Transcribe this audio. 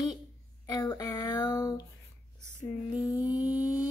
L L. Sneak.